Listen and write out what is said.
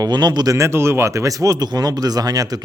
Воно буде не доливати. Весь воздух воно буде заганяти.